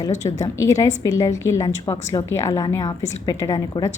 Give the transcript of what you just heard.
చూద్దాం. ఈ రైస్ పిల్లలకి లంచ్ బాక్స్లోకి అలానే ఆఫీస్కి పెట్టడానికి కూడా.